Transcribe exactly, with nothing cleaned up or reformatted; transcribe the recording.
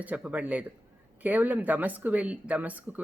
చెప్పబడలేదు. కేవలం దమస్కు వెళ్ దమస్కుకు.